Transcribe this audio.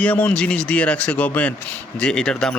এমন জিনিস দিয়ে রাখছে গভর্নমেন্ট যে এটার দাম?